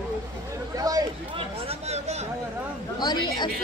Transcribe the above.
और ये।